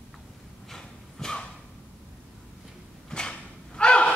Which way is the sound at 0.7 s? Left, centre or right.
Centre.